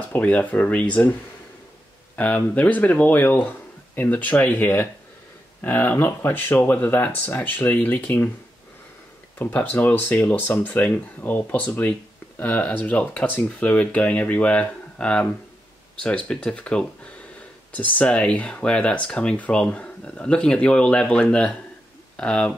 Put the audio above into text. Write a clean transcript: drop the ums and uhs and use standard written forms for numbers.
That's probably there for a reason. There is a bit of oil in the tray here. I'm not quite sure whether that's actually leaking from perhaps an oil seal or something, or possibly as a result of cutting fluid going everywhere. So it's a bit difficult to say where that's coming from. Looking at the oil level in the